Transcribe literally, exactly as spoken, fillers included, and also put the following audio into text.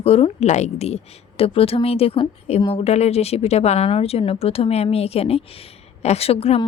করুন লাইক দিয়ে। তো প্রথমেই দেখুন, এই মুগ ডালের রেসিপিটা বানানোর জন্য প্রথমে আমি এখানে একশো গ্রাম।